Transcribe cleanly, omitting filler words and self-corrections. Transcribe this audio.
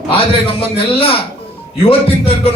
ಆದ್ರೆ ನಮ್ಮನ್ನೆಲ್ಲ ಇವತ್ತಿನ ತನಕ.